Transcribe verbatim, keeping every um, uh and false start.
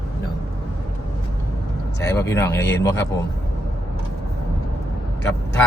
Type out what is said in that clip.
น้อง ใช่ป่ะพี่น้องเห็นบ่ครับผม กับทาง